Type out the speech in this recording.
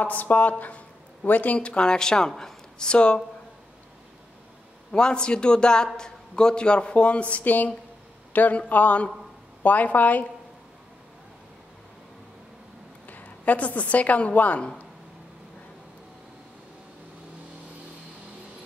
Hotspot waiting to connection. So once you do that, go to your phone setting, turn on Wi-Fi. That is the second one.